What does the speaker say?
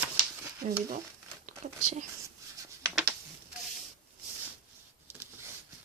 여기도 똑같이.